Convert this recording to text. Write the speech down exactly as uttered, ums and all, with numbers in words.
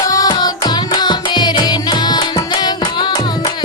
कान्हा मेरे नंद गाँव।